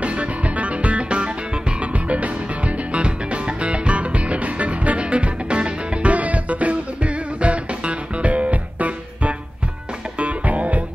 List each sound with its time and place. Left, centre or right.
0.0 s music: right